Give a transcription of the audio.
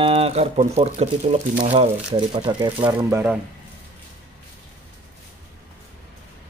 Carbon forged itu lebih mahal daripada Kevlar lembaran.